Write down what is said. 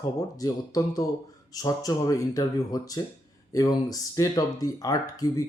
খবর যে অত্যন্ত স্বচ্ছভাবে ইন্টারভিউ হচ্ছে এবং state of the art cubic.